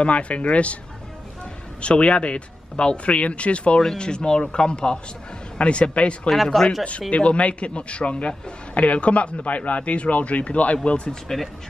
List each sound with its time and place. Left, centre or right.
0.0 s speech: left
1.8 s speech: left
3.1 s speech: left
3.9 s speech: left
5.6 s speech: left
6.3 s speech: centre
7.1 s speech: left
8.7 s speech: left
11.3 s speech: centre